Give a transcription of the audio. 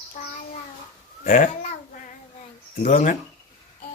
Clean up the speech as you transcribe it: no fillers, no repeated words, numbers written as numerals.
ഏ? എന്ത് വാങ്ങാൻ?